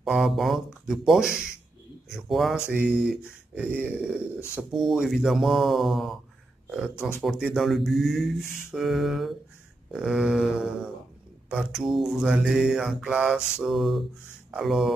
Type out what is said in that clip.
Power bank de poche, je crois. C'est pour évidemment transporter dans le bus, partout où vous allez en classe. Alors.